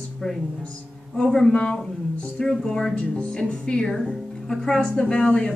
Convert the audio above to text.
Springs, over mountains, through gorges, and fear, across the valley of